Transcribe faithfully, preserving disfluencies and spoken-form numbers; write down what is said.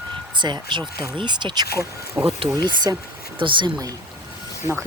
Це жовте листячко готується до зими.